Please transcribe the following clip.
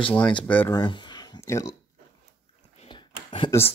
Here's Lane's bedroom. This